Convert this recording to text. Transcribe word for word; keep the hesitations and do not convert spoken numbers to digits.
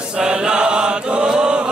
Salatu.